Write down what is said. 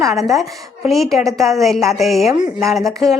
நான் அந்த ப்ளீட் எடுத்தது எல்லாத்தையும் நான் இந்த கீழே.